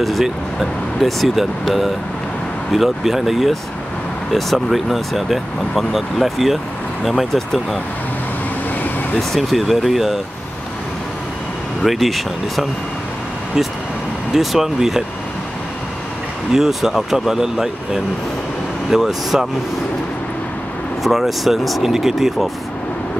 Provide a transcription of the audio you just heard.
Is it? Let's see the below behind the ears. There's some redness here there on the left ear. Never mind, just turn up. This seems to be very reddish. This one we had used the ultraviolet light and there was some fluorescence indicative of